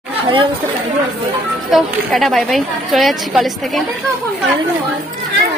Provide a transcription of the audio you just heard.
তো tata, bye bye, চলে যাচ্ছি কলেজ থেকে।